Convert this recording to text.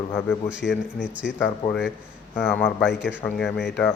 ভাবে বসিয়ে নিচ্ছি। তারপরে আমার বাইকের সঙ্গে আমি এটা।